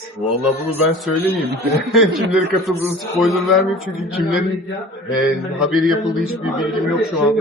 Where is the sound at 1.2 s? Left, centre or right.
Centre.